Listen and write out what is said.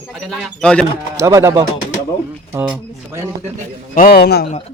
Oh, dyan. Davao, Davao. Davao? Oo. Oo nga, nga.